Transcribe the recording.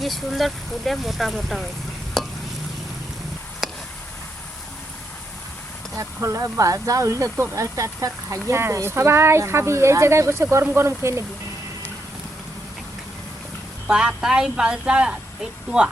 কি সুন্দর ফুলে মোটা মোটা হয়েছে। এক খোলা বাজা হইলে তোরা একটা একটা খাইয়ে দে। সবাই খাবি, এই জায়গায় বসে গরম গরম খেয়ে নিবি। পাতায় বাজা একটু।